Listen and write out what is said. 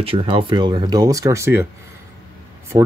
Pitcher, outfielder, Adolis Garcia.